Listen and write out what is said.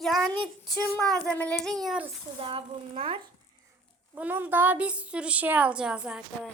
Yani tüm malzemelerin yarısı daha bunlar. Bunun daha bir sürü şey alacağız arkadaşlar.